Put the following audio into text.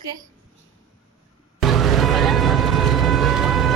Okay.